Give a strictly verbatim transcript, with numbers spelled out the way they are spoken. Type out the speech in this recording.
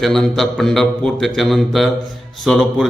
त्याच्यानंतर पंढरपूर, त्याच्यानंतर सोलापूर.